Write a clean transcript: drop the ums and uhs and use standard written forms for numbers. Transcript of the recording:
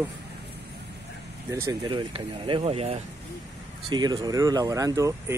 Del sendero del Cañaveralejo, allá siguen los obreros laborando.